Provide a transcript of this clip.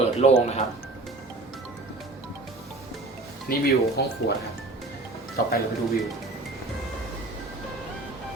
ปิดโล่งนะครับ นี่วิวห้องครัวนะครับ ต่อไปเราไปดูวิว